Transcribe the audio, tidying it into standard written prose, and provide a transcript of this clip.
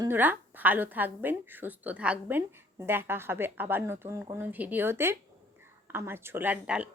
বন্ধুরা ভালো থাকবেন, সুস্থ থাকবেন। দেখা হবে আবার নতুন কোনো ভিডিওতে। আমার ছোলার ডাল।